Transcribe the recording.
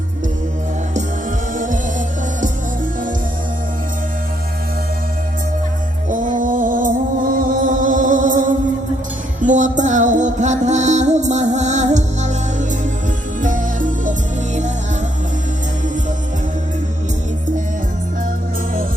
เบื่อ โอ้ มัวเป่าคาถามหาอะไร แม้นผมมีลา สดใส แสนเศร้า